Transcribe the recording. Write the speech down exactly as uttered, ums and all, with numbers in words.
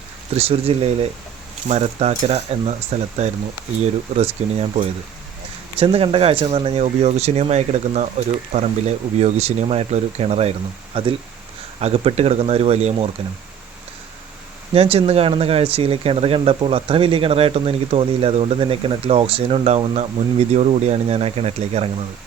തൃശ്ശൂർ ജില്ലയിലെ മരത്താക്കര എന്ന സ്ഥലത്തായിരുന്നു ഈ ഒരു റെസ്ക്യൂവിന് ഞാൻ പോയത്. ചെന്ന് കണ്ട കാഴ്ച എന്ന് പറഞ്ഞു കഴിഞ്ഞാൽ ഉപയോഗശൂന്യമായി കിടക്കുന്ന ഒരു പറമ്പിലെ ഉപയോഗശൂന്യമായിട്ടുള്ളൊരു കിണറായിരുന്നു. അതിൽ അകപ്പെട്ട് കിടക്കുന്ന ഒരു വലിയ മൂർഖനും. ഞാൻ ചെന്ന് കാണുന്ന കാഴ്ചയിൽ കിണർ കണ്ടപ്പോൾ അത്ര വലിയ കിണറായിട്ടൊന്നും എനിക്ക് തോന്നിയില്ല. അതുകൊണ്ട് തന്നെ കിണറ്റിൽ ഓക്സിജൻ ഉണ്ടാവുന്ന മുൻവിധിയോടുകൂടിയാണ് ഞാൻ ആ കിണറ്റിലേക്ക് ഇറങ്ങുന്നത്.